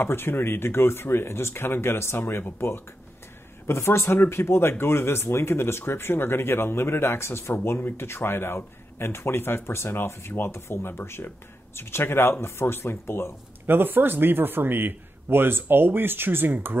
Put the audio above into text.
Opportunity to go through it and just kind of get a summary of a book. But the first 100 people that go to this link in the description are going to get unlimited access for 1 week to try it out and 25% off if you want the full membership. So you can check it out in the first link below. Now, the first lever for me was always choosing growth.